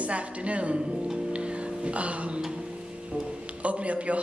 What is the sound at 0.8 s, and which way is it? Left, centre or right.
Music, centre.